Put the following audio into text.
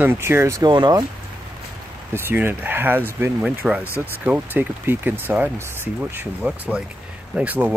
Some chairs going on. This unit has been winterized. Let's go take a peek inside and see what she looks like. Nice little